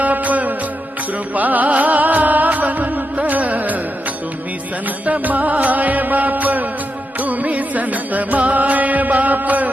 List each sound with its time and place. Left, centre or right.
0.0 s music: right
5.0 s music: right